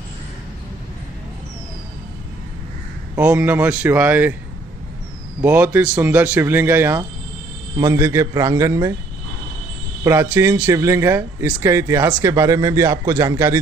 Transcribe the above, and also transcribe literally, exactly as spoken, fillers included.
ओम नमः शिवाय। बहुत ही सुंदर शिवलिंग है यहाँ मंदिर के प्रांगण में, प्राचीन शिवलिंग है। इसके इतिहास के बारे में भी आपको जानकारी।